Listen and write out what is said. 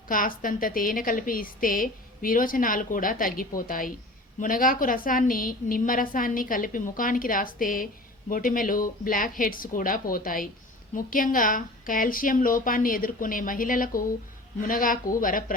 కాస్తంత తేనె కలిపి ఇస్తే విరోచనాలు కూడా తగ్గిపోతాయి. మునగాకు రసాన్ని నిమ్మరసాన్ని కలిపి ముఖానికి రాస్తే బొటిమెలు, బ్లాక్ హెడ్స్ కూడా పోతాయి. ముఖ్యంగా కాల్షియం లోపాన్ని ఎదుర్కొనే మహిళలకు మునగాకు వరప్రసాదం.